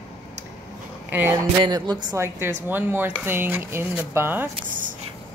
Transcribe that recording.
And then it looks like there's one more thing in the box.